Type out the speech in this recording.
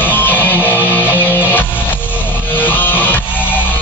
(no speech)